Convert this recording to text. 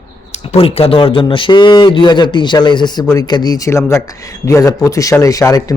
পরীক্ষা দেওয়ার জন্য। সেই 2003 সালে এসএসসি পরীক্ষা দিয়েছিলাম, যাক 2025 সালে এসে আরেকটি।